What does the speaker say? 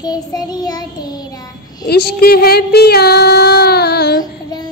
केसरिया तेरा इश्क है पिया।